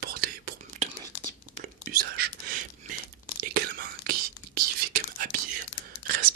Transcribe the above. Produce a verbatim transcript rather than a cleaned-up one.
Porter pour de multiples usages, mais également qui, qui fait quand même habillé.